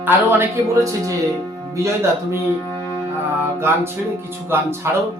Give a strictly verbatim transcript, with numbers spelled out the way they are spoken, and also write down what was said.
আরও অনেকে বলেছে যে বিজয়দা, তুমি গান ছেড়ে কিছু গান ছাড়ো।